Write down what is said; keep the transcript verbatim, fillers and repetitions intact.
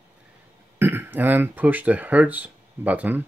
And then push the Hertz button.